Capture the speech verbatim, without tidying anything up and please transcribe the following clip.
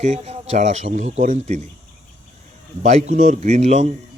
চারা সংগ্রহ করেন তিনি। বাইকুনর গ্রিনলং।